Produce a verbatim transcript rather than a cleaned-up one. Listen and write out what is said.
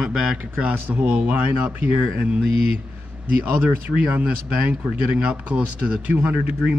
Went back across the whole line up here, and the the other three on this bank were getting up close to the two hundred degree.